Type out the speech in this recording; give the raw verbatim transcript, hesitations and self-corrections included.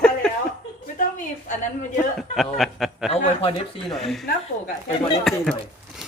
พอแล้ว ไม่ต้องมีอันนั้นมาเยอะ เอาเอาอวยพร FC หน่อย หน้าปกอะ อวยพร FC หน่อย